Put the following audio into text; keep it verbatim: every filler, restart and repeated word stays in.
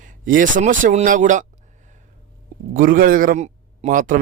ఏ సమస్య ఉన్నా కూడా గురుగారి దగ్గర మాత్రమే.